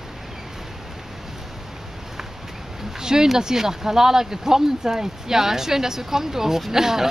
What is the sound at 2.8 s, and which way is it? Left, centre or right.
Speech, centre.